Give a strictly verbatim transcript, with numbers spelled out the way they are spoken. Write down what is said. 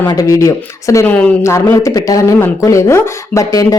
అనమాట video. So నేను normal అయితే పెట్టాలని ఏం అనుకోలేదు, బట్ ఏంటంటే.